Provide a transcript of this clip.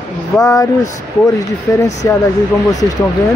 Várias cores diferenciadas aqui, como vocês estão vendo.